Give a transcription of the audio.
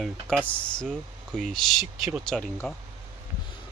가스 거의 10kg짜리인가?